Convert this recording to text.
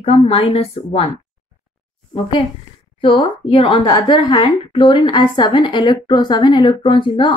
Become -1. Okay, so here on the other hand, chlorine has 7 electrons in the